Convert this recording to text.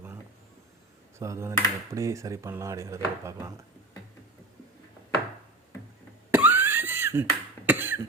So அது வந்து நீங்கள் எப்படி சரி பண்ணலாம் அப்படிங்கிறத பார்க்கலாம்.